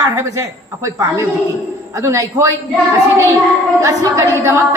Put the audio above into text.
ꯍꯥꯏꯕꯁꯦ ꯑꯩꯈꯣꯏ ꯄꯥꯝꯃꯦ ꯍꯧꯖꯤꯛꯇꯤ꯫ ꯑꯗꯨꯅ ꯑꯩꯈꯣꯏ ꯉꯁꯤꯗꯤ, ꯉꯁꯤ ꯀꯔꯤꯒꯤꯗꯃꯛꯇ?